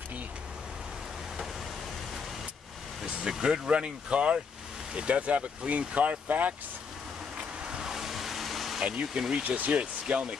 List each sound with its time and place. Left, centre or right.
3.1 s speech: centre; by 6.5 s right
7.6 s vehicle: centre
9.0 s speech: centre
9.3 s speech: right